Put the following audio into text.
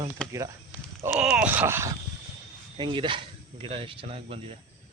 ಅಂತ ಗಿಡ. ಓ, ಹೆಂಗಿದೆ ಗಿಡ, ಎಷ್ಟು ಚೆನ್ನಾಗಿ ಬಂದಿದೆ.